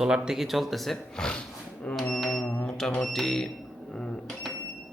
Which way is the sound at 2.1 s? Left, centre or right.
Centre.